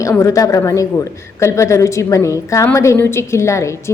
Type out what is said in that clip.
अमृताप्रमाणे गोड, कल्पतरूची बने, कामधेनूची खिल्लारे.